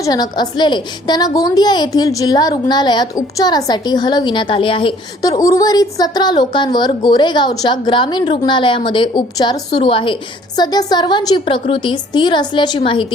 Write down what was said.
जनक असलेले त्यांना गोंदिया येथील जिल्हा रुग्णालयात उपचारासाठी हलविण्यात आले आहे. तर उर्वरित 17 लोकांवर गोरेगावच्या ग्रामीण रुग्णालयामध्ये उपचार सुरू आहे. सध्या सर्वांची प्रकृती स्थिर असल्याची माहिती.